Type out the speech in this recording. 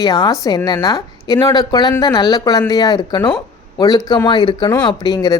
ஆசை என்னென்னா, என்னோடய குழந்தை நல்ல குழந்தையாக இருக்கணும், ஒழுக்கமாக இருக்கணும் அப்படிங்கிறது.